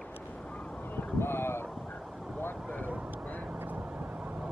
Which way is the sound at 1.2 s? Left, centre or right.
Left.